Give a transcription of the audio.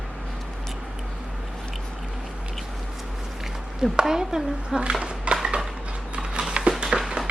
เดี๋ยวแป๊บนึงนะคะ